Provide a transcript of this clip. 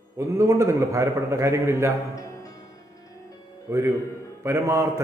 ഒന്നുകൊണ്ട് നിങ്ങൾ ഭാരപ്പെടേണ്ട കാര്യങ്ങളില്ല. ഒരു പരമാർത്ഥ.